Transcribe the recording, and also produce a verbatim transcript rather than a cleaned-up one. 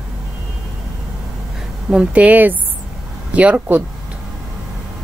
ممتاز، يركض.